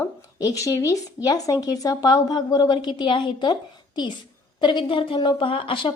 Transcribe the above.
120 या संख्येचा पाव भाग बरोबर किती आहे तर 30. तर विद्यार्थ्यांनो पहा, अशा.